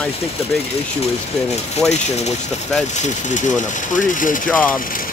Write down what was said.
I think the big issue has been inflation, which the Fed seems to be doing a pretty good job.